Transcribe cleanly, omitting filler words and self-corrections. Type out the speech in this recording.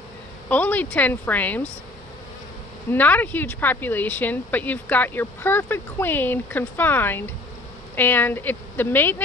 Only 10 frames, not a huge population, but you've got your perfect queen confined, and the